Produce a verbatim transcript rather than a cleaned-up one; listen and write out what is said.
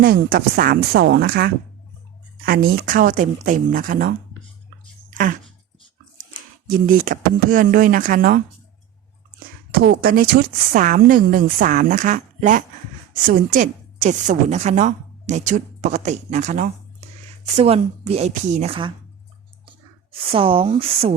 หนึ่งกับ สาม สอง นะคะ อันนี้เข้าเต็มๆนะคะเนาะ อ่ะ ยินดีกับเพื่อนๆด้วยนะคะเนาะ ถูกกันในชุด สามหนึ่งหนึ่งสาม นะคะ และ ศูนย์เจ็ดเจ็ดศูนย์ นะคะเนาะ ในชุดปกตินะคะเนาะ ส่วน วี ไอ พี นะคะ สองศูนย์